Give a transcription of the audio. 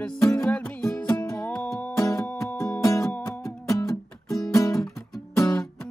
He sido el mismo.